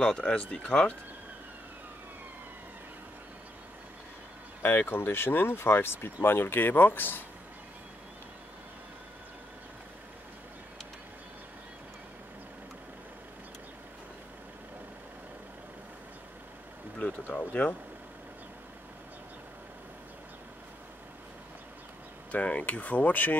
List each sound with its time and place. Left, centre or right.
0.0 s speech: left
4.6 s speech: left
17.0 s speech: left
22.3 s speech: left